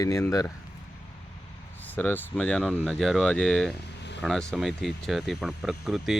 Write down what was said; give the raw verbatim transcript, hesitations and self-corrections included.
એની અંદર સરસ મજાનો નજારો આજે ઘણા સમયથી ઈચ્છા હતી, પણ પ્રકૃતિ.